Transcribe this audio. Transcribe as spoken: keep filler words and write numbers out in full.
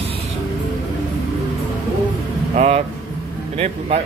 Uh, ini.